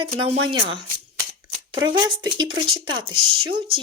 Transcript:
Навмання провести і прочитати, що в тій.